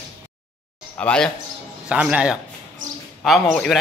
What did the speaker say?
अब आ जा, सामने आ जा। आओ।